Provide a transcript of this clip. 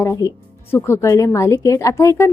आहे. सुख कळले मालिकेत आता एका.